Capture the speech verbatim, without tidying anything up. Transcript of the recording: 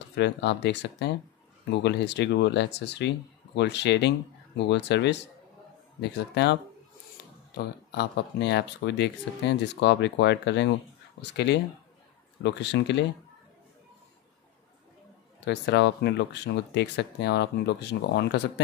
तो फिर आप देख सकते हैं Google history, Google accessory, Google sharing, Google service देख सकते हैं आप। तो आप अपने ऐप्स को भी देख सकते हैं जिसको आप रिक्वायर्ड कर रहे हैं उसके लिए, लोकेशन के लिए। तो इस तरह आप अपनी लोकेशन को देख सकते हैं और अपनी लोकेशन को ऑन कर सकते हैं।